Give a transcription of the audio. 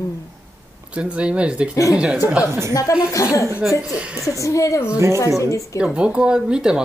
全然イメージできてないんじゃないですか。なかなか説明でも難しいんですけど。いや、僕は見てま